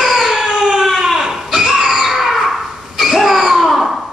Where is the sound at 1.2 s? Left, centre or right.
Centre.